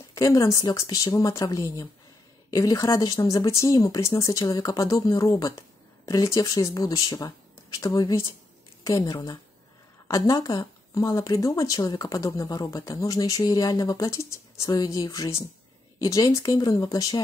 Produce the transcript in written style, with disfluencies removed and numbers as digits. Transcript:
Кэмерон слег с пищевым отравлением, и в лихорадочном забытии ему приснился человекоподобный робот, прилетевший из будущего, чтобы убить Кэмерона. Однако мало придумать человекоподобного робота, нужно еще и реально воплотить свою идею в жизнь. И Джеймс Кэмерон воплощает.